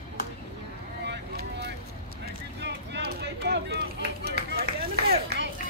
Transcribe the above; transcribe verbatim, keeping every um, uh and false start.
All right, all right. Hey, good job, Zell. Stay focused. Right down the middle.